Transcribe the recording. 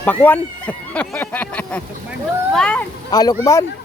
Pakwan? Lukban. Ah, lukban?